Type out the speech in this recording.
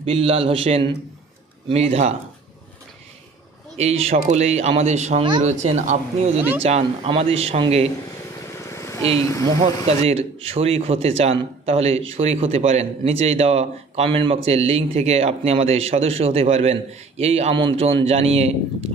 বিল্লাল হোসেন মৃধা। এই সকলেই আমাদের সঙ্গে রয়েছেন। আপনিও যদি চান আমাদের সঙ্গে এই মহৎ কাজের শরিক হতে চান, তাহলে শরিক হতে পারেন। নিচেই দেওয়া কমেন্ট বক্সের লিঙ্ক থেকে আপনি আমাদের সদস্য হতে পারবেন। এই আমন্ত্রণ জানিয়ে।